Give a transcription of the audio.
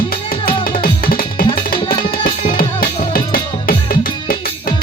দিলেন আমার রাসূলুল্লাহ।